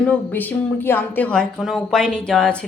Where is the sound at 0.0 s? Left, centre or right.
Centre.